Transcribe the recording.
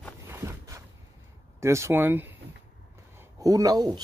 This one, who knows?